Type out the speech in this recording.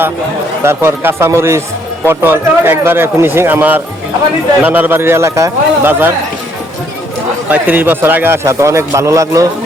তারপর কাঁচামরিচ, পটল, একবারে ফিনিশিং। আমার নানার বাড়ির এলাকা বাজার, 35 বছর আগে আসা, তো অনেক ভালো লাগলো।